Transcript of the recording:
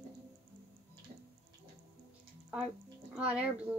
Hot air balloon.